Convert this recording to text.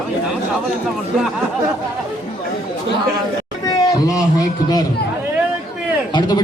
அல்லாஹ் அக்பர். அடுத்தபடி.